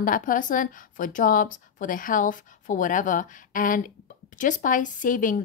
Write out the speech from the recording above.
That person, for jobs, for their health, for whatever. And just by saving